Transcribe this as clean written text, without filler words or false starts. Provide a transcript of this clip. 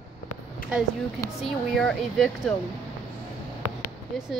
As you can see, we are a victim. This